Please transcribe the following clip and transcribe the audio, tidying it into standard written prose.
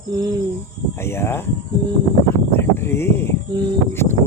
అయ్యా తండ్రి.